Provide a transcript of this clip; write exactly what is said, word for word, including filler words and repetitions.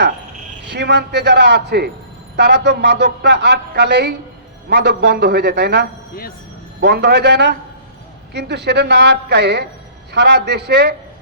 সীমান্তে যারা আছে তারা তো মাদকটা আটকালেই মাদক বন্ধ হয়ে যায়, তাই না? বন্ধ হয়ে যায় না? কিন্তু সেটা না আটকায়ে সারা দেশে।